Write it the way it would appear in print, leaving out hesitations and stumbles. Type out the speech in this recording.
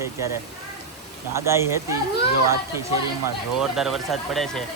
અત્યારે. આગાહી હતી, જો આખી શેરીમાં જોરદાર વરસાદ પડે છે.